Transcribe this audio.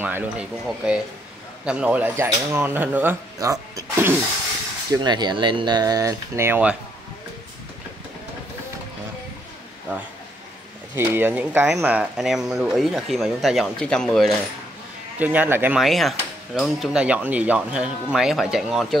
Ngoài luôn thì cũng ok. Năm nồi lại chạy nó ngon hơn nữa. Đó. Trước này thì anh lên neo rồi. Đó. Rồi. Thì những cái mà anh em lưu ý là khi mà chúng ta dọn chiếc 110 này, trước nhất là cái máy ha. Lúc chúng ta dọn gì dọn ha, cái máy phải chạy ngon trước.